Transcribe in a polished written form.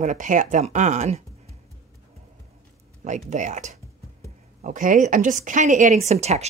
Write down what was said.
I'm going to pat them on like that. Okay, I'm just kind of adding some texture.